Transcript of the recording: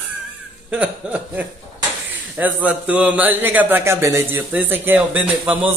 Essa turma, chega pra cá, Benedito. Esse aqui é o famoso.